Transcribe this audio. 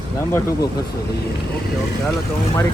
લાંબા ટૂંકો ખર્ચો થઈ ગયો. ઓકે ઓકે, હાલો તો હું મારી.